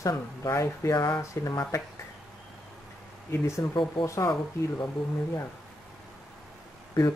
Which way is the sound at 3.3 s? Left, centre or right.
Left.